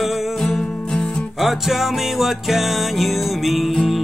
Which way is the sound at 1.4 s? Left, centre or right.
Centre.